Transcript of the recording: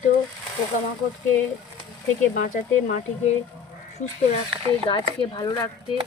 তো পোকামাকড়কে থেকে বাঁচাতে, মাটিকে সুস্থ রাখতে, গাছকে ভালো রাখতে।